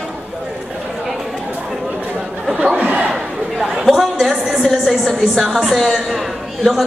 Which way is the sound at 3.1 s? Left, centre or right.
Centre.